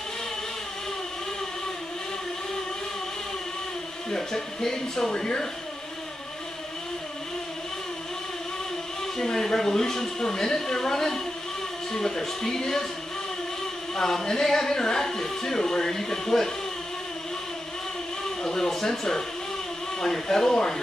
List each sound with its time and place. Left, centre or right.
4.1 s speech: centre
9.2 s speech: centre
13.9 s speech: centre
18.4 s a sound: centre
20.0 s speech: centre